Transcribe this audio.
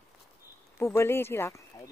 บลูเบอร์รี่ที่รัก